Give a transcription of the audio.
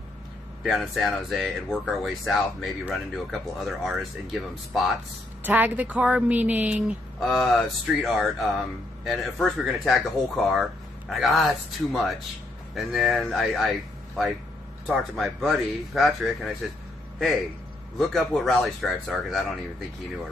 Down in San Jose and work our way south, maybe run into a couple other artists and give them spots. Tag the car meaning? Street art. And at first we were going to tag the whole car. And I go, it's too much. And then I talked to my buddy, Patrick, and I said, hey, look up what rally stripes are, because I don't even think he knew what